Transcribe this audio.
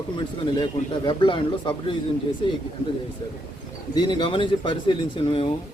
Documents కానీ లేకుండా వెబ్ల్యాండ్లో sub division చేసి ఎంటర్ చేశారు. దీన్ని గమనించి పరిశీలించిన మేము.